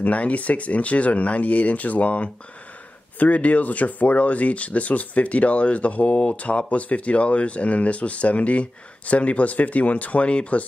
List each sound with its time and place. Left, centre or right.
0.0 s speech: left